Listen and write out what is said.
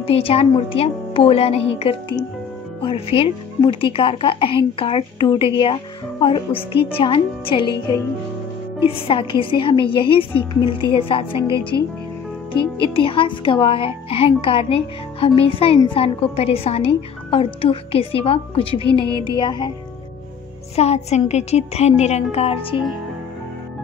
बेजान मूर्तियां बोला नहीं करती। और फिर मूर्तिकार का अहंकार टूट गया और उसकी जान चली गई। इस साखी से हमें यही सीख मिलती है साध संगत जी कि इतिहास गवाह है, अहंकार ने हमेशा इंसान को परेशानी और दुख के सिवा कुछ भी नहीं दिया है। साध संगत जी, धन निरंकार जी।